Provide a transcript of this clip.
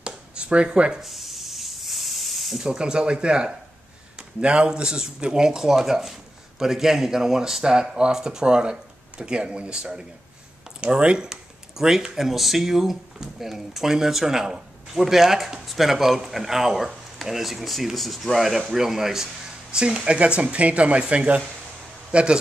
Spray it quick until it comes out like that. Now it won't clog up. But again, you're going to want to start off the product again when you start again. All right, great, and we'll see you in 20 minutes or an hour. We're back. It's been about an hour, and as you can see, this is dried up real nice. See, I got some paint on my finger. That doesn't